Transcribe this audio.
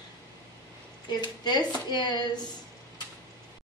If this is